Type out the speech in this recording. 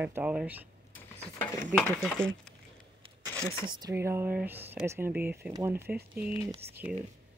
$5. Be 2.50. This is $3. So it's gonna be 1.50. This is cute.